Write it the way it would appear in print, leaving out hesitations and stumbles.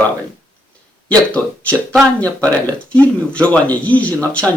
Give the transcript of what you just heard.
Правильні. Як то читання, перегляд фільмів, вживання їжі, навчання.